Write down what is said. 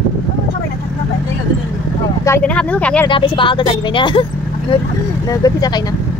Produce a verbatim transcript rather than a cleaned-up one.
गारिखौनो हाबनो होखायाखै आरो दा बेसेबा गोजाननिफ्रायनो नोगोद फैजाखायोना।